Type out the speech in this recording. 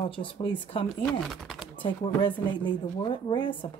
Just please come in. Take what resonates, leave the rest.